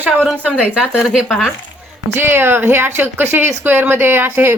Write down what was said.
कशावरून समजायचा? तर हे पहा, जे हे असे कसेही स्क्वेअरमध्ये असे.